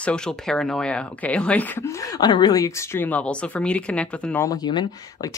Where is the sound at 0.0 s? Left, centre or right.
Centre.